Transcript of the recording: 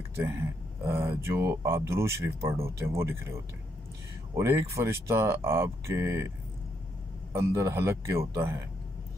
लिखते हैं, जो आप दुरूद शरीफ पढ़ रहे होते हैं वो लिख रहे होते हैं। और एक फ़रिश्ता आपके अंदर हलक के होता है।